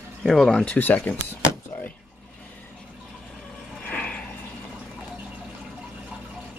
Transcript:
Here, hold on 2 seconds. Sorry.